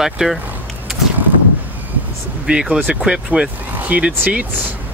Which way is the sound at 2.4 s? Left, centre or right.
Right.